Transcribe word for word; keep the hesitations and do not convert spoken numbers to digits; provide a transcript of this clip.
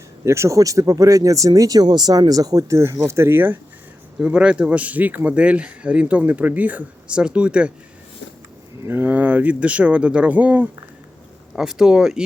Якщо хочете попередньо оцінити його, самі заходьте в Авторія, вибирайте ваш рік, модель, орієнтовний пробіг, сортуйте е, від дешевого до дорогого авто.